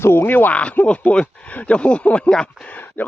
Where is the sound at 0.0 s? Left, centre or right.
Left.